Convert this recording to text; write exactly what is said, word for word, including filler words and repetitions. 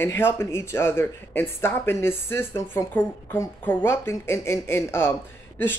And helping each other and stopping this system from cor- cor- corrupting and, and, and um, destroying.